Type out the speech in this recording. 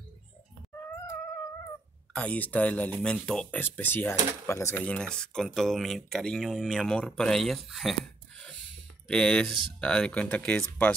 Ahí está el alimento especial para las gallinas, con todo mi cariño y mi amor para ellas. Es, haz de cuenta que es pasto.